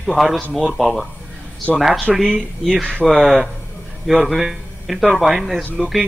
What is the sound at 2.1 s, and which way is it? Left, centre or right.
A man's voice, centre.